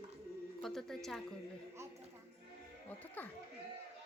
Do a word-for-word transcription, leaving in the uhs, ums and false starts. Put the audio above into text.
কতটা চা করবে? অতটা?